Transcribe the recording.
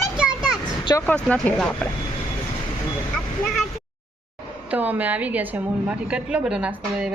ચોક્કસ નથી લેવા આપણે. તો અમે આવી ગયા છે મોલમાંથી. કેટલો બધો નાસ્તો લઈ.